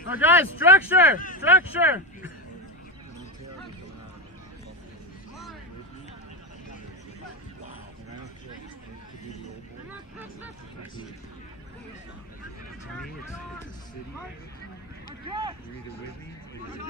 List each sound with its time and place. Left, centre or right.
0.1 s speech: centre
1.1 s speech: left
1.4 s speech: centre
15.2 s speech: centre